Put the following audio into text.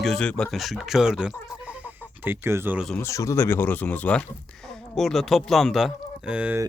Gözü bakın şu kördü. Tek gözlü horozumuz. Şurada da bir horozumuz var. Burada toplamda